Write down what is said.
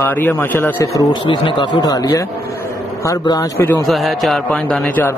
आ रही है माशाल्लाह से। फ्रूट्स भी इसने काफ़ी उठा लिया है। हर ब्रांच पे जो सा है 4-5 दाने, चार।